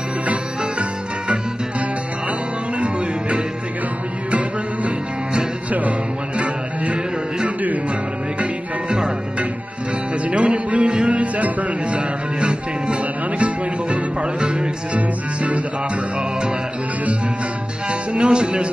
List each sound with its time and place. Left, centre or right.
2.8 s music: right
10.3 s music: right
15.0 s music: right
17.8 s music: right